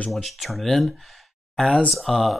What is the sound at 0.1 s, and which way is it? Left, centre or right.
Speech, centre.